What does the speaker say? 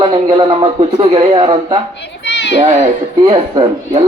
ನಿಮ್ಗೆಲ್ಲ ನಮ್ಮ ಕುಚುಕು ಗೆಳೆಯ ಯಾರು ಅಂತ? PS. ಎಲ್ಲ.